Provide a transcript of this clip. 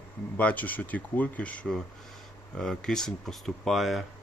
Бачу, що ті кульки, що кисень поступає.